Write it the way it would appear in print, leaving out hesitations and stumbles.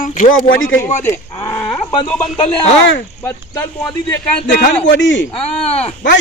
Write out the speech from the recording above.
જો બોડી કઈ. જોવા દે. આ બંધો બંધ લે. હા. બધા બોડી દેખાય. દેખાય ને બોડી? હા. ભાઈ.